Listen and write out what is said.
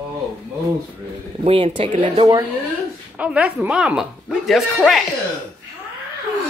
Almost ready. We ain't taking the door. Oh, that's Mama. We just cracked.